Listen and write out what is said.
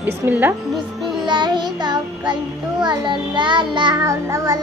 বিসমিল্লাহ। বিসমিল্লাহি তাওয়াক্কালতু আলাল্লাহ, লা হাওলা ওয়ালা।